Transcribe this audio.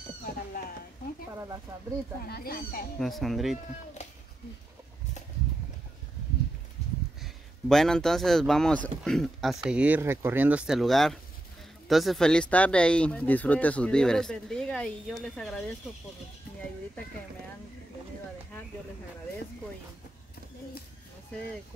Para la, ¿cómo se llama? Para la Sandrita. La Sandrita. Bueno, entonces vamos a seguir recorriendo este lugar. Entonces, feliz tarde ahí, disfrute sus víveres. Dios los bendiga y yo les agradezco por mi ayudita que me han venido a dejar. Yo les agradezco y no sé.